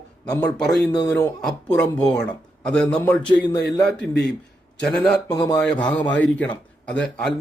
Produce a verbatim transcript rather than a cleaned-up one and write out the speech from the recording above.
നമ്മൾ പറയുന്നതിനോ അപ്പുറം പോകണം. അത് നമ്മൾ ചെയ്യുന്ന എല്ലാറ്റിന്റെയും ചലനാത്മകമായ ഭാഗമായിരിക്കണം. അത്.